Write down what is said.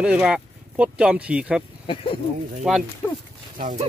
เรียกว่าพดจอมฉีกครับ วาน